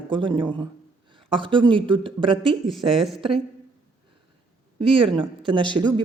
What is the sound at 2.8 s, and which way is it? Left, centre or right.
Speech, centre.